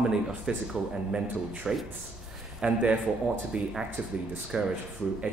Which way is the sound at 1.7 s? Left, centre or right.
Centre.